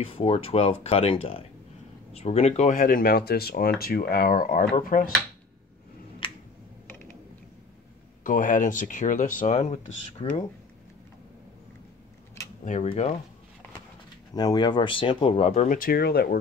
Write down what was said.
412 cutting die. So we're going to go ahead and mount this onto our ArborPress. Go ahead and secure this on with the screw. There we go. Now we have our sample rubber material that we're